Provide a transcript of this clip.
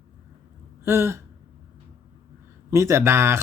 เออ มีแต่ด่า